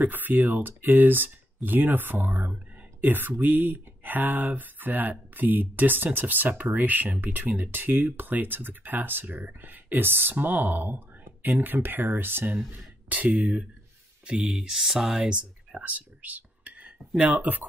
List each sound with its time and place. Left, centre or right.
0.0 s speech: right
12.7 s speech: right
14.2 s speech: centre
15.2 s speech: centre
15.8 s whispering: right
17.2 s speech: right